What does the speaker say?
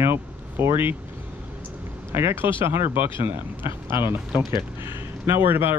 Nope, 40. I got close to 100 bucks in that. I don't know. Don't care. Not worried about it.